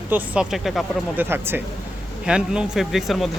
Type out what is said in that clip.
তো সফট একটা কাপড়ের মধ্যে থাকছে, হ্যান্ডলুম ফেব্রিক্সের মধ্যে।